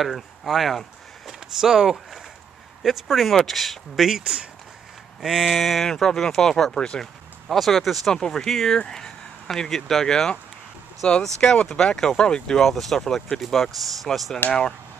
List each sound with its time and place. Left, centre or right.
0.0 s speech: centre
1.6 s speech: centre
4.2 s speech: centre
5.2 s speech: centre
8.7 s speech: centre
12.6 s speech: centre